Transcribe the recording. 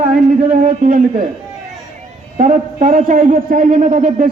আইন নিজেদের হাতে তুলে নিতে। তারা চাইবে না তাদের দেশ।